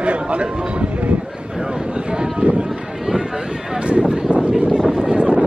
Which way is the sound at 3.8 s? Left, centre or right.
Right.